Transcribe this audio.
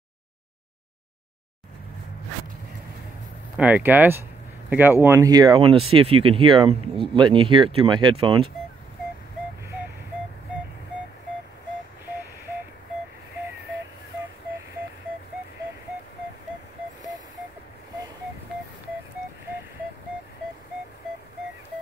All right, guys, I got one here. I want to see if you can hear. I'm letting you hear it through my headphones.